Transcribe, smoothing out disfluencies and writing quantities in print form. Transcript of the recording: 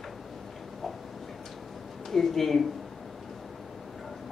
Is the